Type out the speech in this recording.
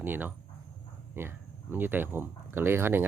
นี่เนาะ เนี่ย มันอยู่ใต้ฮ่ม ก็เลยเฮาได้